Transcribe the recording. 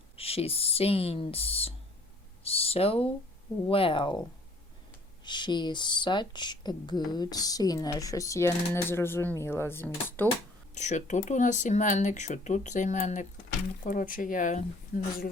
She sings so well. She is such a good singer. Щось я не зрозуміла змісту. Що тут у нас іменник, що тут займенник. Ну, коротше, я не зрозуміла.